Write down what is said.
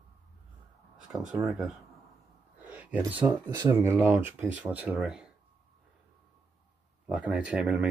Sculpts are very good. Yeah, but serving a large piece of artillery, like an 88mm.